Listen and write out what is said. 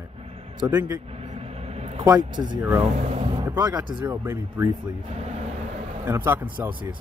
So it didn't get quite to zero. It probably got to zero maybe briefly. And I'm talking Celsius.